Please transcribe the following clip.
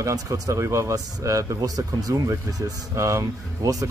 Ganz kurz darüber, was bewusster Konsum wirklich ist. Bewusster